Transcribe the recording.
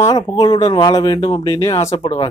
புகழுடன் வாழ வேண்டும் அப்படின்னு ஆசைப்படுவாங்க.